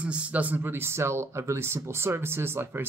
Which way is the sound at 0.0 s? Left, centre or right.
Centre.